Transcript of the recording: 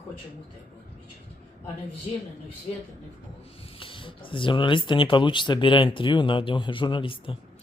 Хочемо у тебе відмічати. А не в Зіни, не в Свєти, не в кого. Отак. С журналиста не получится, беря интервью на журналиста.